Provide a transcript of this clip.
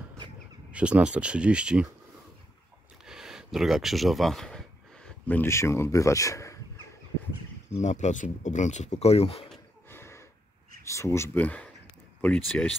16:30. Droga krzyżowa będzie się odbywać na Placu Obrońców Pokoju. Służby, policja i